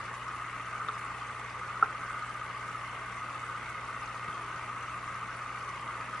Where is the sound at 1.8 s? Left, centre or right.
Centre.